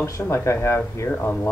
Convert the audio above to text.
Function like I have here on